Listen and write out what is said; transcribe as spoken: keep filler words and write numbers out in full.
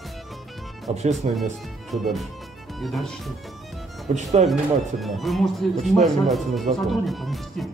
Общественное место. Что дальше? И дальше что? Почитай внимательно. Вы можете Почитай снимать внимательно закон. Сотрудников, а не посетителей.